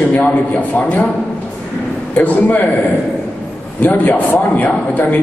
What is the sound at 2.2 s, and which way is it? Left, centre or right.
Speech, left.